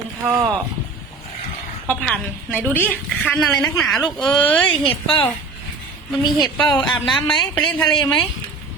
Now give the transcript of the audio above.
พ่อพันธุ์ไหนดูดิคันอะไรนักหนาลูกเอ้ยเห็บเปล่า มันมีเห็บเปล่าอาบน้ำไหมไปเล่นทะเลไหม